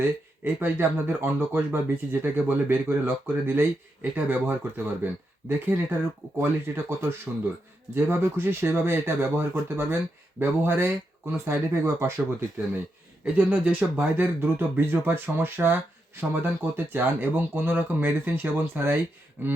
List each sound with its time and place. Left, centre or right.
0.0 s speech: right
13.3 s speech: right